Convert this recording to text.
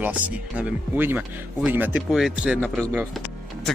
Vlastní, nevím, uvidíme, tipuji 3-1 pro Zbrojovku. Tak.